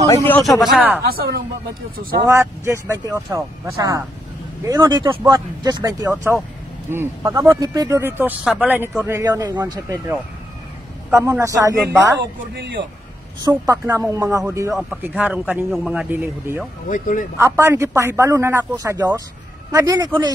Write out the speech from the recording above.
28 basa. Asa man ang 28 sa? Buhat 10:28 basa. Giingon dito sa Buhat 10:28. Pag-abot ni Pedro dito sa balay ni Cornelio, niingon si Pedro, "Kamo na sayod ba? O Cornelio. Supak namong mga Hudiyo ang pakigharong kaninyong mga dili Hudiyo. Way tuloy ba? Apan gipahibalo na nako sa Dios nga dili ko ni.